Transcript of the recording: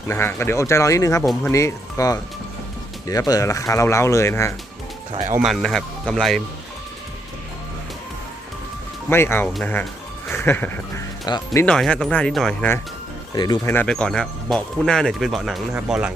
นะฮะก็เดี๋ยวอดใจรอนิดนึงครับผมคันนี้ก็ เดี๋ยวจะเปิดราคาเล้าๆเลยนะฮะ ขายเอามันนะครับกำไร ไม่เอานะฮะ นิดหน่อยฮะต้องได้นิดหน่อยนะ เดี๋ยวดูภายในไปก่อนนะครับเบาะคู่หน้าเนี่ยจะเป็นเบาะหนังนะครับเบาะหลัง